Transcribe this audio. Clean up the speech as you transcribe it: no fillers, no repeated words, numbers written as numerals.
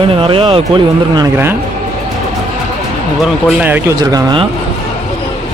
நிறையா கோழி வந்துருக்குன்னு நினைக்கிறேன். இங்க பாருங்க, கோழிலாம் இறக்கி வச்சுருக்காங்க.